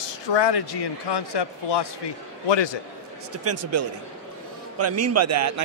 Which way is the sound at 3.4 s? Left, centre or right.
Right.